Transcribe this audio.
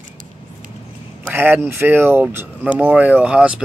Haddonfield Memorial Hospital.